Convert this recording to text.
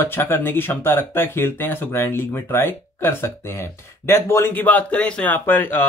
अच्छा करने की क्षमता रखता है, खेलते हैं, सो ग्रैंड लीग में ट्राई कर सकते हैं। डेथ बॉलिंग की बात करें तो यहाँ पर